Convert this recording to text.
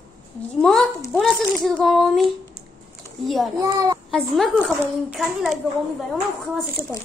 מה? בוא נעשה את זה סרטון, רומי. יאללה. יאללה. אז מה קורה חברים? כאן אילי ורומי, והיום אנחנו הולכים לעשות סרטון.